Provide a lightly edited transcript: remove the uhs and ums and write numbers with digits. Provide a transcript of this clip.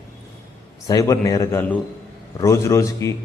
Cyber నేరగాళ్ళు రోజురోజుకి.